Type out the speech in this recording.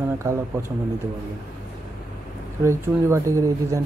Colour পছন্দ নিতে পারবেন। তো এই চুনরি বাটিকের এই ডিজাইন।